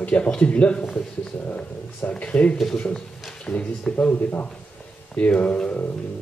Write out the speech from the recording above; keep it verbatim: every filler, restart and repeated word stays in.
Qui a apporté du neuf en fait. Ça, ça a créé quelque chose qui n'existait pas au départ. Et euh,